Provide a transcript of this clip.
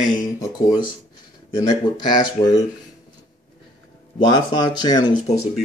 Name, of course, your network password. Wi-Fi channel is supposed to be